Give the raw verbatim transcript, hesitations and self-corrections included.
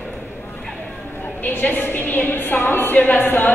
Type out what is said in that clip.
Et juste finissant sur la sol.